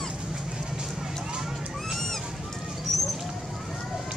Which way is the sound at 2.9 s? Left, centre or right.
Centre.